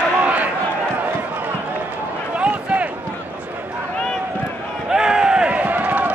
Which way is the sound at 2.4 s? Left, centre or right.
Right.